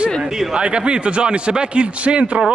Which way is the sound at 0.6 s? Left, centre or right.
Right.